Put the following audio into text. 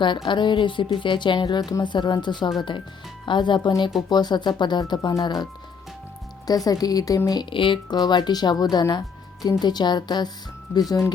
आरोही recipes या चॅनलवर तुम्हा सर्वांचं स्वागत आहे. आज आपण एक उपवासाचा पदार्थ पाहणार आहोत. त्यासाठी इथे मी एक वाटी साबुदाणा 3 ते 4 तास भिजवून.